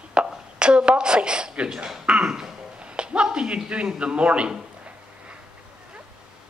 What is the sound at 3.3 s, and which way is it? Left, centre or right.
A man's voice, right.